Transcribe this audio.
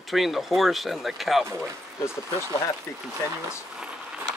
Between the horse and the cowboy. Does the pistol have to be continuous?